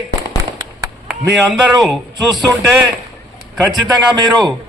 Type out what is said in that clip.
మీ అందరూ చూస్తుంటే ఖచ్చితంగా మీరు.